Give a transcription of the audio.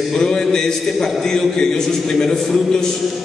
Sembró desde este partido que dio sus primeros frutos.